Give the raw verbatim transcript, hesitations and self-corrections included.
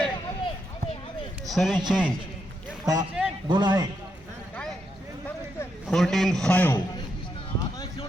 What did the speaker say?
Service change का गुण आहे फोर्टीन फाईव्ह.